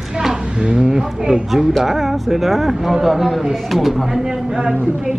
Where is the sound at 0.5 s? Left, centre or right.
Right.